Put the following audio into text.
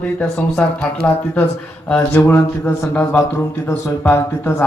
त्या संसार थाटला, तिथंच जेवण, तिथंच संडास बाथरूम, तिथंच स्वयंपाक, तिथंच.